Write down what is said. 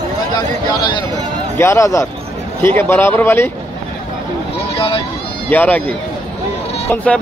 11,000। ठीक है, बराबर वाली 11 की। कौन सा है?